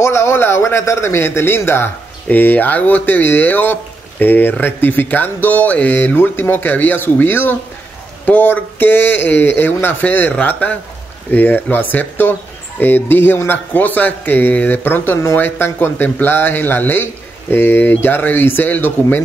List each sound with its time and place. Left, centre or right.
0.0 s a man's voice: left